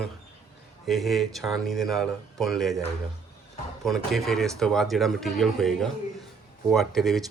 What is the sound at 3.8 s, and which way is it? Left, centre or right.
Speech, centre.